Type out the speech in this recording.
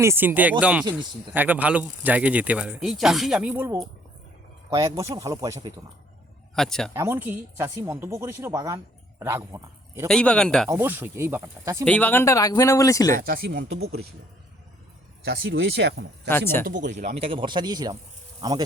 নিশ্চিন্তে একদম অবশ্যই সে নিশ্চিন্ত। একটা ভালো জায়গায় যেতে পারবে। এই চাষি আমি বলবো কয়েক বছর ভালো পয়সা পেত না। আচ্ছা। এমনকি চাষি মন্তব্য করেছিল বাগান রাখবো না। এরকম এই বাগানটা? অবশ্যই এই বাগানটা চাষি এই বাগানটা রাখবে না বলেছিল? হ্যাঁ, চাষি মন্তব্য করেছিল। চাষি রয়েছে এখনো, চাষি মন্তব্য করেছিল। আমি তাকে ভরসা দিয়েছিলাম, আমাকে।